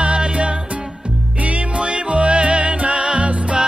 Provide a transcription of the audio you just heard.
Y muy buenas.